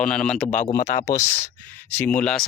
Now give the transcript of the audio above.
Na naman to bago matapos. Simula sa